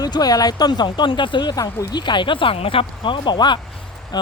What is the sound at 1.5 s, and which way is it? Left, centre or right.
Speech, left.